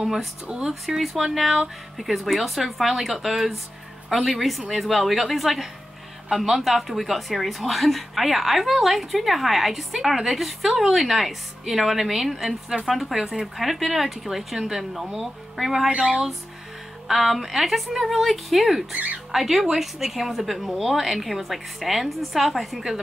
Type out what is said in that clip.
Almost all of Series 1 now, because we also finally got those only recently as well. We got these like a month after we got Series 1. Yeah, I really like Junior High. I just think, I don't know, they just feel really nice, you know what I mean? And they're fun to play with. They have kind of better articulation than normal Rainbow High dolls. And I just think they're really cute. I do wish that they came with a bit more and came with like stands and stuff. I think that the